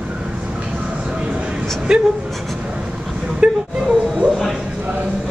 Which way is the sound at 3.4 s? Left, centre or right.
Centre.